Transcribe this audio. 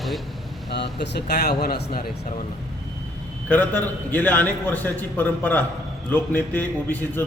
कसं काय आव्हान असणार आहे सर्वांना? खरं तर गेल्या अनेक वर्षाची परंपरा लोकनेते ओबीसीचं.